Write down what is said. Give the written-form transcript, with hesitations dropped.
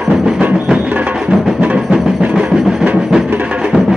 (no speech)